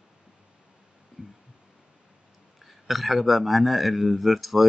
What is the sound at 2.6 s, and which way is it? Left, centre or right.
Speech, centre.